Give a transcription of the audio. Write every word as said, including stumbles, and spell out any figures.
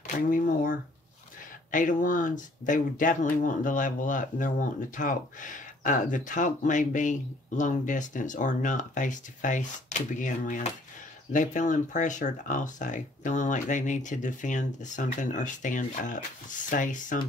Bring me more. Eight of Wands. They were definitely wanting to level up and they're wanting to talk. Uh, the talk may be long distance or not face-to-face to begin with. They feeling pressured also, feeling like they need to defend something or stand up, say something.